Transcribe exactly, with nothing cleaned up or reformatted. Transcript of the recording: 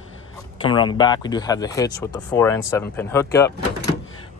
Coming around the back, we do have the hitch with the four and seven pin hookup.